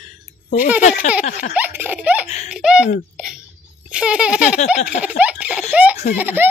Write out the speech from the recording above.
Oh.